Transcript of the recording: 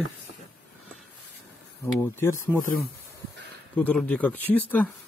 Вот, теперь смотрим. Тут вроде как чисто.